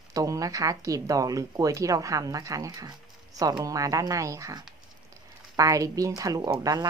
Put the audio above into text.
ตรงนะคะกลีบดอกหรือกลวยที่เราทำนะคะเนี่ยค่ะ สอดลงมาด้านในค่ะ ปลายริบบิ้นทะลุออกด้านล่าง